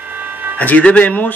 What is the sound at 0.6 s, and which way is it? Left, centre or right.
Speech, left.